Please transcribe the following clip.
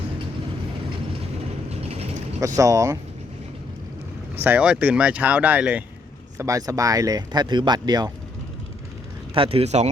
ก็สอง ใส่อ้อยตื่นมาเช้าได้เลย สบายๆเลย ถ้าถือบัตรเดียว ถ้าถือสอง